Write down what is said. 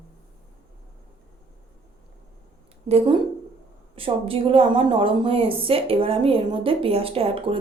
দেখুন সবজিগুলো আমার নরম হয়ে এসছে। এবার আমি এর মধ্যে পেঁয়াজটা অ্যাড করে।